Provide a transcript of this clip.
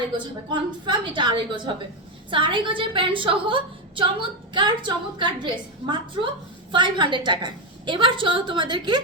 গজ হবে, কনফার্ম এটা 2.5 গজ হবে। তো 2.5 গজের প্যান্ট সহ চমৎকার চমৎকার ড্রেস মাত্র 500 টাকায়। এবার চলো তোমাদেরকে।